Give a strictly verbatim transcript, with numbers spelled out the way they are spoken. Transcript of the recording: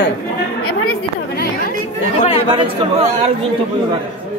Average দিতে হবে না? এবার এভারেজ করবো, আরেকজন তো এবারে।